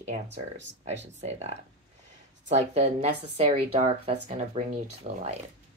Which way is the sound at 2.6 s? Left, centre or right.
Right.